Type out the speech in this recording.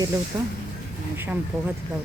केलं होतं, शॅम्पू घातला.